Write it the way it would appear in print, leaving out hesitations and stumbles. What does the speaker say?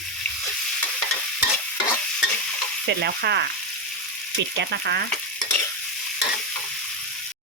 เสร็จแล้วค่ะ ปิดแก๊สนะคะ